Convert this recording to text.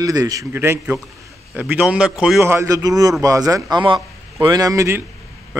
Değil çünkü renk yok. Bidonda koyu halde duruyor bazen ama o önemli değil.